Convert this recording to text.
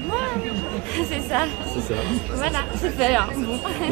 C'est ça. C'est ça. Voilà, c'est fait. Hein. Bon.